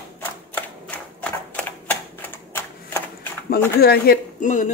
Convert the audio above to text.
บางเทื่อเฮ็ดมื้อ